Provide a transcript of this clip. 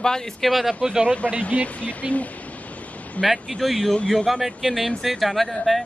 इसके बाद आपको ज़रूरत पड़ेगी एक स्लीपिंग मैट की, जो योगा मैट के नेम से जाना जाता है।